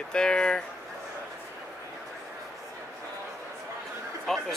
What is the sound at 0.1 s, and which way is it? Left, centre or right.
Speech, centre.